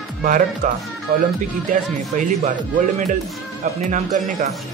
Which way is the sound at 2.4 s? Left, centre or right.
Right.